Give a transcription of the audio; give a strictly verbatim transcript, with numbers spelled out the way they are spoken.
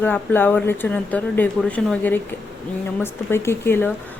आपलं आवरल्याच्या नंतर डेकोरेशन वगैरे मस्तपैकी केलं.